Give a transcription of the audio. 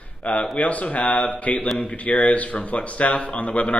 We also have Caitlin Gutierrez from Flux Staff on the webinar.